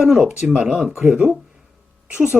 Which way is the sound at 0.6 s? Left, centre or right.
Right.